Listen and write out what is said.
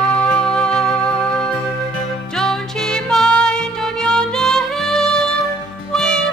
Don't ye mind on yonder hill, we